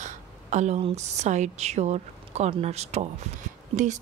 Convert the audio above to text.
alongside your corner stove. This